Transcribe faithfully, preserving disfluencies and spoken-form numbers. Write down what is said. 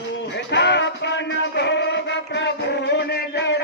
છપ્પન ભોગ પ્રભુને.